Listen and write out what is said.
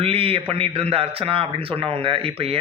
புள்ளி பண்ணிட்டு இருந்த அர்ச்சனா அப்படின்னு சொன்னவங்க இப்போ.